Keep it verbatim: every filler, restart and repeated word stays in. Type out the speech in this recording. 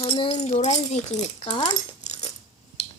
저는 노란색이니까.